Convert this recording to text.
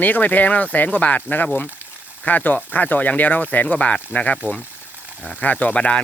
นี้ก็ไม่แพงนะแสนกว่าบาทนะครับผม ค่าเจาะอย่างเดียวนะแสนกว่าบาทนะครับผม ค่าเจาะบาดาล